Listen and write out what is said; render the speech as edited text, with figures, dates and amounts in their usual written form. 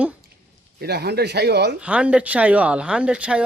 এটা 100 সাইওয়াল। 100 সাইওয়াল, 100।